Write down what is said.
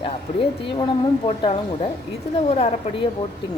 அப்படியே தீவனமும் போட்டாலும் கூட இதில் ஒரு அரைப்படியை போட்டிங்க.